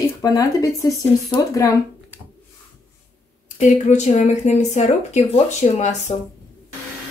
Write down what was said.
Их понадобится 700 грамм. Перекручиваем их на мясорубке в общую массу.